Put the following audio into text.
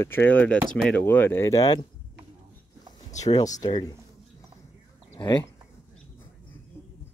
A trailer that's made of wood, eh, Dad? It's real sturdy. Hey?